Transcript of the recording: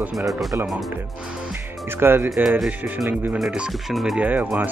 मेरा total amount है। इसका रजिस्ट्रेशन लिंक भी मैंने डिस्क्रिप्शन में दिया है, आप वहाँ।